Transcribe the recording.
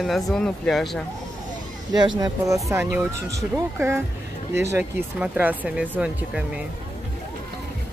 На зону пляжа. Пляжная полоса не очень широкая, лежаки с матрасами, зонтиками.